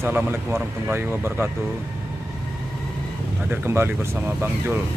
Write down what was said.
Assalamualaikum warahmatullahi wabarakatuh. Hadir kembali bersama Bang Jul.